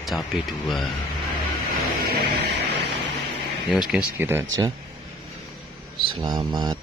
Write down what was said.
Cabai 2. Ya wes guys, gitu aja. Selamat.